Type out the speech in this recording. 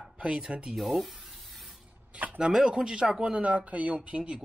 喷一层底油。那没有空气炸锅的呢，可以用平底锅。